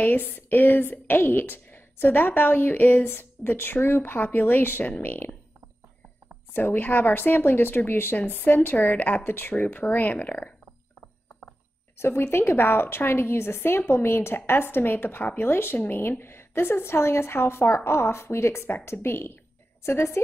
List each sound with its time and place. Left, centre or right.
0.0 s a woman's voice: left
6.5 s a woman's voice: left
12.0 s a woman's voice: left